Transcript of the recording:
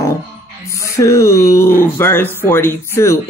To verse 42.